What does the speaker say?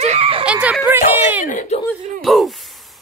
Into Britain! Don't listen to him. Poof!